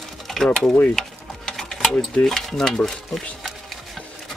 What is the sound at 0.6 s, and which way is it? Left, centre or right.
Stir, left.